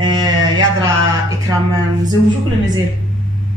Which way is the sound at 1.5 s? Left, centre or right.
Centre.